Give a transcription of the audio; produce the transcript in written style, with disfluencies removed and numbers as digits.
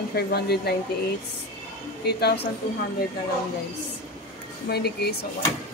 598. 3,200 na lang, guys. Mahilig kayo sa white.